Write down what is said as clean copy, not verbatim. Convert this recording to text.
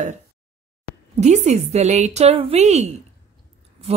This is the letter V.